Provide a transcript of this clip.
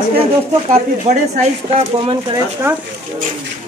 दोस्तों काफी बड़े साइज का कॉमन करेट का।